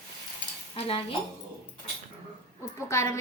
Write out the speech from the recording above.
అలాగే ఉప్పు కారం.